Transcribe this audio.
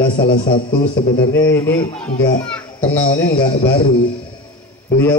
Salah satu sebenarnya ini nggak kenalnya nggak baru. Beliau.